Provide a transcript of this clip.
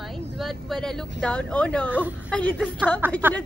But when I look down, oh no, I need to stop. I cannot.